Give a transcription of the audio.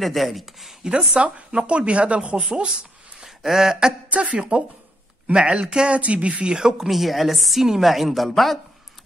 ذلك. إذا سنقول بهذا الخصوص: أتفق مع الكاتب في حكمه على السينما عند البعض.